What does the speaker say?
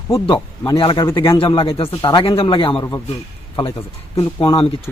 শুদ্ধ মানে এলাকার ভিতরে গ্যাঞ্জাম লাগাইতেছে, তারা গ্যাঞ্জাম লাগে আমার উপর ফেলাইতেছে, কিন্তু কোনো আমি কিছু।